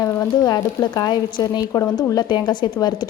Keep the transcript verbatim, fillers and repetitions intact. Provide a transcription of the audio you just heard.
வந்து அடுப்பில் காய வச்ச நெய் கூட வந்து உள்ளே தேங்காய் சேர்த்து வறுத்துட்டு.